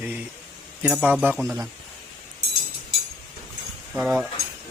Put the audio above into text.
Eh, pinapahaba ko na lang para.